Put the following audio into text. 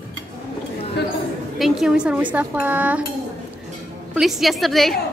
Thank you, Mr. Mustafa. Please yesterday.